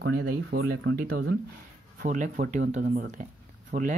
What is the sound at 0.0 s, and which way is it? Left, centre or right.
Speech, right.